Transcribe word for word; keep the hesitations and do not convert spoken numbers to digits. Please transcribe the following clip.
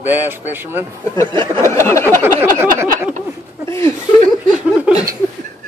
Bass fisherman.